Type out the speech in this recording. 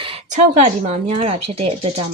6ကဒီမှာများတာဖြစ်တဲ့အတွက်ကြောင့်။